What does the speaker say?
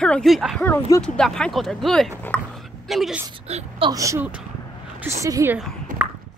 I heard on YouTube that pine cones are good. Let me just, oh shoot. Just sit here.